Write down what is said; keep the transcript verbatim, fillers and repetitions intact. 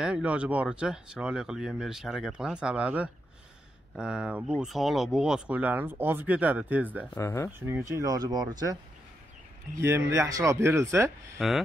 Ham iloji boricha chiroyli qilib yem berishga harakat qilamiz. Sababi e, bu sog'liq bo'g'oz qo'ylarimiz ozib ketadi tezda. Aha. Shuning uchun iloji boricha yemni yaxshiroq berilsa.